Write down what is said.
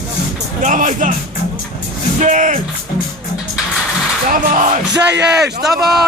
Dawaj za... Trzy! Dawaj! Grzejesz, dawaj!